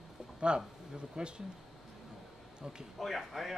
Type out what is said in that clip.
Bob, you have a question? Okay. Oh, yeah, I